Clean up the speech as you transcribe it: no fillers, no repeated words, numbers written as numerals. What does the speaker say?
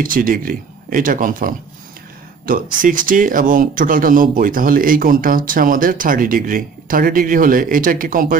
60 degree, এটা confirm. তো 60 এবং টোটালটা 90, তাহলে এই কোণটা হচ্ছে আমাদের 30 ডিগ্রি। 30 ডিগ্রি হলে এটাকে কম্পেয়ার।